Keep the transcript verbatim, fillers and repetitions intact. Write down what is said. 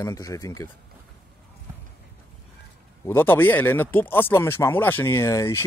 ما أنتم شايفين كده. وده طبيعي لأن الطوب أصلا مش معمول عشان يشيل.